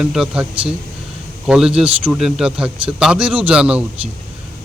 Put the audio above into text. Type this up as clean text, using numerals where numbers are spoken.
স্টুডেন্টরা থাকছে, কলেজের স্টুডেন্টরা থাকছে, তাদেরও জানা উচিত।